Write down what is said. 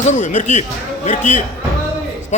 За руки, нирки, нирки.